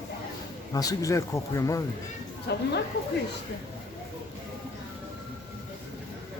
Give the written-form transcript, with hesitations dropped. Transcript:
Nasıl güzel kokuyor abi. Sabunlar kokuyor işte.